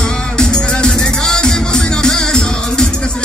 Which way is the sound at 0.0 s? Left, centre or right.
Centre.